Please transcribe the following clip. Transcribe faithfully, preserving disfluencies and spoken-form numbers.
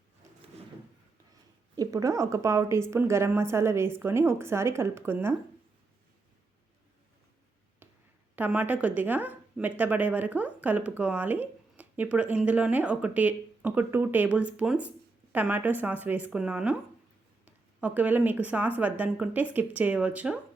ఇప్పుడు ఒక పావు టీ స్పూన్ గరం మసాలా వేసుకొని ఒకసారి కలుపుకుందాం. టమాటా కొద్దిగా మెత్తబడే వరకు కలుపుకోవాలి. ఇప్పుడు ఇందులోనే ఒక టీ ఒక two table spoons tomato sauce వేసుకున్నాను. ఒకవేళ మీకు సాస్ వద్దనుకుంటే స్కిప్ చేయవచ్చు.